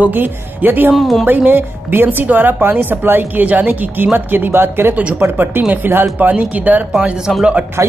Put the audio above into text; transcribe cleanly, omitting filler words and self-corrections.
होगी। यदि हम मुंबई में बीएमसी द्वारा पानी सप्लाई किए जाने की कीमत की यदि बात करें तो झोपड़पट्टी में फिलहाल पानी की दर 5.28।